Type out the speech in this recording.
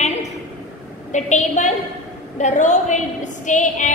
And the table, the row will stay.